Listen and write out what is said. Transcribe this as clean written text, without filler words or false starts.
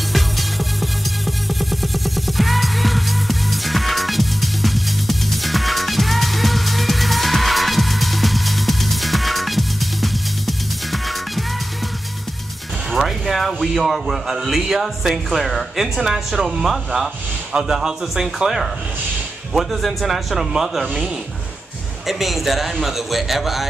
Right now we are with Aaliyah St. Clair, International Mother of the House of St. Clair. What does International Mother mean? It means that I mother wherever I